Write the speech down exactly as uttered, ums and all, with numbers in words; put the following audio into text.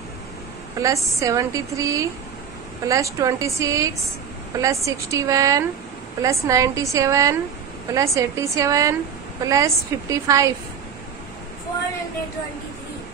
Plus seventy three plus twenty six plus sixty one plus ninety seven plus eighty seven plus fifty five. Four hundred twenty three.